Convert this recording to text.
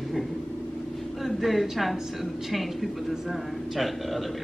They're trying to change people's design. Turn it the other way.